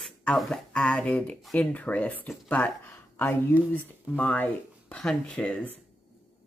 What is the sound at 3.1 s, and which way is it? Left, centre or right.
Speech, left.